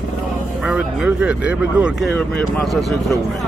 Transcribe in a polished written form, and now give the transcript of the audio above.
Men nu ska det blir gurka med massa citron.